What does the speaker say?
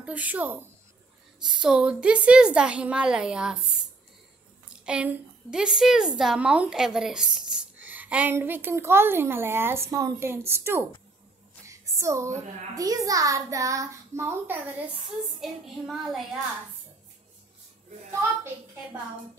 To show. So this is the Himalayas and this is the Mount Everest, and we can call Himalayas mountains too. So these are the Mount Everests in Himalayas. Topic about